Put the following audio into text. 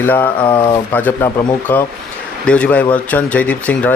જિલ્લા ભાજપના પ્રમુખ દેવજીભાઈ વરચંદ, જયદીપસિંહ.